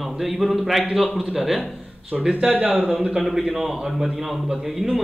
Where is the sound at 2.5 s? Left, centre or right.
Right.